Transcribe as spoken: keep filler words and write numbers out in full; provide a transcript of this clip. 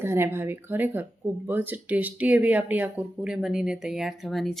બધાને ભાવે. ખરેખર ખૂબ જ ટેસ્ટી એવી આપણી આ કુરકુરે બનીને તૈયાર થવાની છે.